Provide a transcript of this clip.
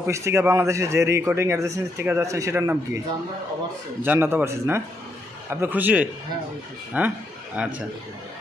Office থেকে বাংলাদেশে যে রেকর্ডিং এজেন্সি থেকে যাচ্ছেন সেটার নাম কি? জান্নাত ওভারসিজ না? আপনি খুশি? হ্যাঁ, আচ্ছা।